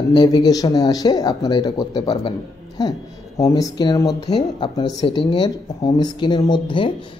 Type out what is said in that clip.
নেভিগেশনে আসে আপনারা এটা করতে পারবেন। হ্যাঁ, হোম স্ক্রিনের মধ্যে আপনার সেটিংয়ের হোম স্ক্রিনের মধ্যে।